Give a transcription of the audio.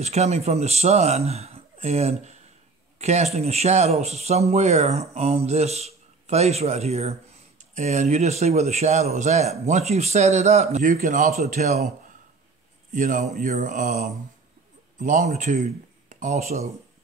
It's coming from the sun and casting a shadow somewhere on this face right here, and you just see where the shadow is at. Once you set it up, you can also tell, you know, your longitude also.